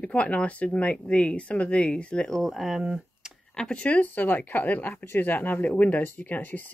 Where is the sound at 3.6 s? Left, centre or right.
Centre.